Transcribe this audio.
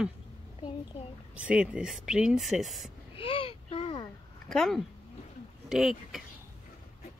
Princess. See this princess. Come, take.